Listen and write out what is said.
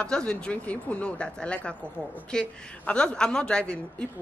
I've just been drinking. People know that I like alcohol, okay? I'm not driving. People.